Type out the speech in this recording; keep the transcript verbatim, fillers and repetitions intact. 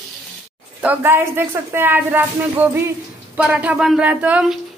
तो गाइस देख सकते हैं आज रात में गोभी पराठा बन रहा है। तो।